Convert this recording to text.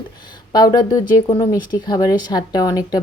powder দুধ যে কোনো মিষ্টি খাবারের স্বাদটা অনেকটা